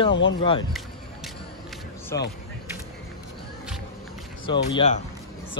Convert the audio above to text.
On one ride. So yeah.